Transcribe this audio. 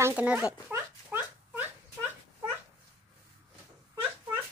Trying to move it.